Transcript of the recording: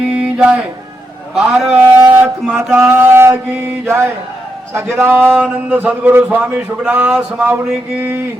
जय. भारत माता की जय. सच्चिदानंद सद्गुरु स्वामी शुकदास माऊली की.